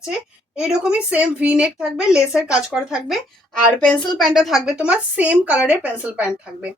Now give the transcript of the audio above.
এরকমই same V নেক থাকবে, লেসের কাজ করা থাকবে, আর পেন্সিল প্যান্টটা থাকবে তোমার সেম কালারের পেন্সিল প্যান্ট থাকবে।